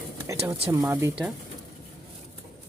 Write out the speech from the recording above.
এটা হচ্ছে মাদিটা।